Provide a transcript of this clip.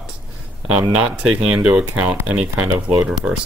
Not taking into account any kind of load reversal.